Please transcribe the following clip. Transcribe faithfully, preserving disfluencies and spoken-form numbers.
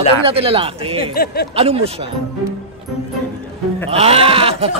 Sabi natin lalaki. Ano mo siya? Ah!